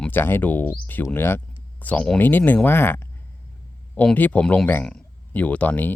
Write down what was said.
ผมจะให้ดูผิวเนื้อสององค์นี้นิดนึงว่า องค์ที่ผมลงแบ่งอยู่ตอนนี้